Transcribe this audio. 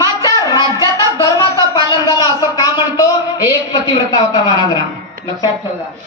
राज्यातच धर्माचं पालन झालं असं का म्हणतो? एक पतिव्रता होता महाराज राम, लक्षात ठेवा.